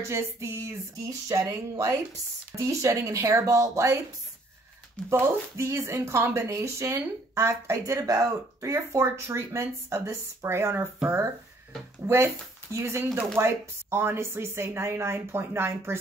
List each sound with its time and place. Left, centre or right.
0.0 s speech: right
5.2 s speech: right
12.0 s speech: right
12.7 s speech: right